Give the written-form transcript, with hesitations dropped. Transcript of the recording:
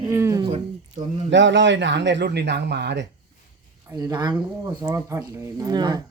แล้วไอ้หนังเนี่ยรุ่นนี้หนังหมาเด้ ไอ้นางโอ้สารพัดเลยนะ